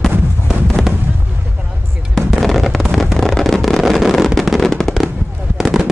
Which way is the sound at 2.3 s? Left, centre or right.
Centre.